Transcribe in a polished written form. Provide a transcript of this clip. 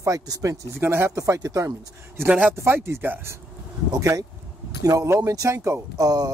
Fight the Spencers. He's going to have to fight the Thurmans. He's going to have to fight these guys. Okay? You know, Lomachenko.